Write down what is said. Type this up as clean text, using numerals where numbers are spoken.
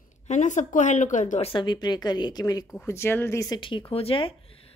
है ना। सबको हेलो कर दो और सभी प्रे करिए कि मेरी कुहू जल्दी से ठीक हो जाए।